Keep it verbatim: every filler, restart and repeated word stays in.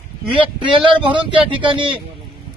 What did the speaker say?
एक ट्रेलर भरून त्या ठिकाणी.